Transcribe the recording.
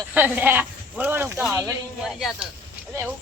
અલ્યા, બોલવાનું ભૂલી ગયો યાર. મરી જાતો. અલે એવું.